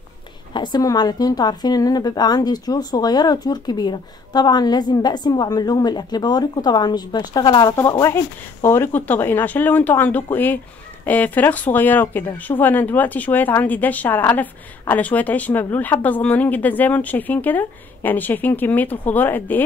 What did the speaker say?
هقسمهم على اتنين. انتوا عارفين ان أنا بيبقى عندي طيور صغيرة وطيور كبيرة، طبعا لازم بقسم واعمل لهم الأكل. بوريكم طبعا مش بشتغل على طبق واحد، بوريكم الطبقين عشان لو انتوا عندكم إيه فراخ صغيرة وكده. شوفوا أنا دلوقتي شوية عندي دش على علف، على شوية عيش مبلول، حبه صغننين جدا زي ما انتوا شايفين كده، يعني شايفين كمية الخضار قد إيه.